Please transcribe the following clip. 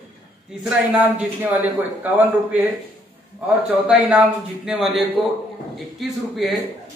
तीसरा इनाम जीतने वाले को 51 रुपये है और चौथा इनाम जीतने वाले को 21 रुपये है।